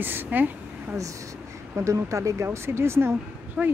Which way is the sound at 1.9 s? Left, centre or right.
Right.